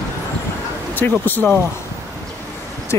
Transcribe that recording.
这个不知道。这。